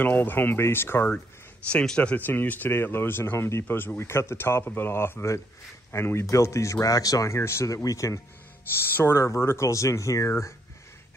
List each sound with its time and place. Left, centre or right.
0.0 s speech: left
1.7 s speech: centre
2.1 s speech: left
7.3 s speech: left
8.7 s speech: left